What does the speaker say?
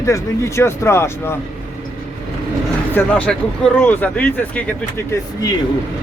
Ну нічого страшного. Це наша кукуруза. Дивіться, скільки тут тільки снігу.